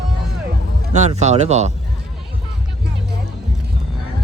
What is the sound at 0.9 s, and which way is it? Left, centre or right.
Speech, right.